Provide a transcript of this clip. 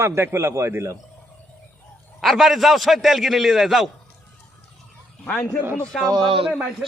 দেখ পেলা কয় দিলাম। আর বাড়ি যাও, সয় তেল কিনে নিয়ে যায়, যাও। মানুষের কোনো কাম পাবে না, মানুষের।